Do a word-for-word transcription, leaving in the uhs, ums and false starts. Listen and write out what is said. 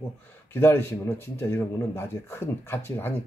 기다리시면은 진짜 이런 거는 나중에 큰 가치를 하니까.